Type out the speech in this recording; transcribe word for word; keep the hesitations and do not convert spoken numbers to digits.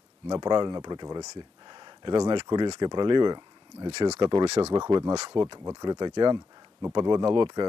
Направлена против России. Это значит, Курильские проливы, через которые сейчас выходит наш флот в открытый океан, но подводная лодка.